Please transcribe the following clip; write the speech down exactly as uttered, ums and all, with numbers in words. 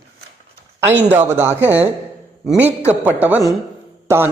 ஐந்தாவதாக, மீட்கப்பட்டவன் தான்.